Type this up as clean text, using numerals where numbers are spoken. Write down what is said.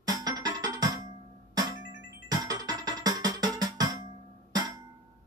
(no speech)